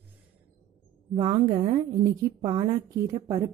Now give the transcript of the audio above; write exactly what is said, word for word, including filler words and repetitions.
வாங்க, இன்னைக்கு பாலாக்கீரை பருப்பு.